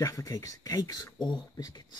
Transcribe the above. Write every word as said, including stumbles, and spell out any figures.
Jaffa Cakes. Cakes or biscuits?